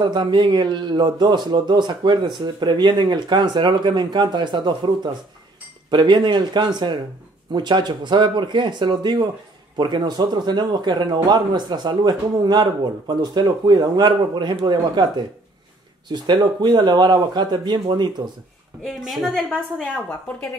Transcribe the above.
También los dos, acuérdense, previenen el cáncer. Es lo que me encanta de estas dos frutas. Previenen el cáncer, muchachos. Pues, ¿sabe por qué? Se los digo. Porque nosotros tenemos que renovar nuestra salud. Es como un árbol, cuando usted lo cuida. Un árbol, por ejemplo, de aguacate. Si usted lo cuida, le va a dar aguacates bien bonitos. Menos del vaso de agua, porque